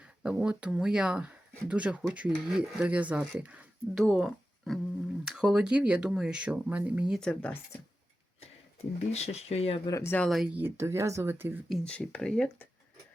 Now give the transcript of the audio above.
От, тому я дуже хочу її дов'язати. До холодів, я думаю, що мені це вдасться. Тим більше, що я взяла її дов'язувати в інший проєкт.